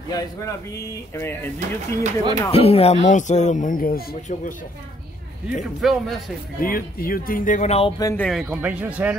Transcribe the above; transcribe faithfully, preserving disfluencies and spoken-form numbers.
Yeah, it's gonna be. Uh, do you think they're gonna? Yeah, most of them, Among Us. Mucho gusto. You can film this if you Do you do you think they're gonna open the convention center?